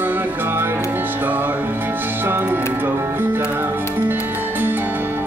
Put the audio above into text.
And a guiding star as the sun goes down.